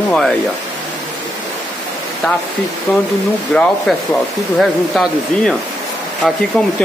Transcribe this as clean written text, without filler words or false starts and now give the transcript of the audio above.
Olha aí, ó. Tá ficando no grau, pessoal. Tudo rejuntadozinho. Aqui como tem